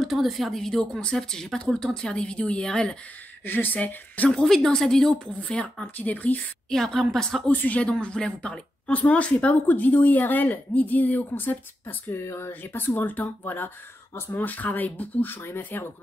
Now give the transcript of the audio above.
Le temps de faire des vidéos concept, j'ai pas trop le temps de faire des vidéos IRL, je sais. J'en profite dans cette vidéo pour vous faire un petit débrief et après on passera au sujet dont je voulais vous parler. En ce moment, je fais pas beaucoup de vidéos IRL ni de vidéos concept parce que j'ai pas souvent le temps, voilà. En ce moment, je travaille beaucoup, je suis en MFR, donc.